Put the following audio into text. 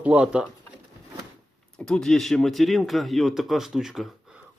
Плата. Тут є ще материнка і от така штучка.